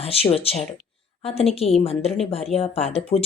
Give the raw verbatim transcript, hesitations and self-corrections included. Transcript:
మహర్షి వచ్చాడు. అతనికి మందరుని భార్య పాదపూజ.